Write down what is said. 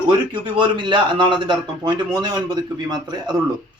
ഒരു ക്യൂബി പോലും ഇല്ല എന്നാണ് അതിന്റെ അർത്ഥം. 0.39 ക്യൂബി മാത്രമേ അതുള്ളൂ.